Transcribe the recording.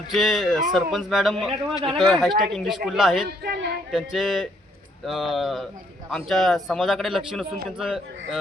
आमचे सरपंच मॅडम इथं hashtag English स्कूलला आहेत. त्यांचे आमच्या समाजाकडे लक्ष नसून त्यांचं.